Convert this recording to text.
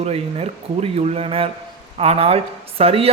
துறையினர் கூறியுள்ளனர். ஆனால் சரியான.